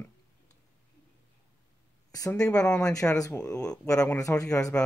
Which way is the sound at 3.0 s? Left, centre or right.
Left.